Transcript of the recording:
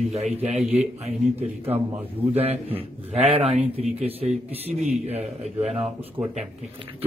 लाई जाए। ये आईनी तरीका मौजूद है, गैर आईनी तरीके से किसी भी जो है ना उसको अटेम्प्ट नहीं करना।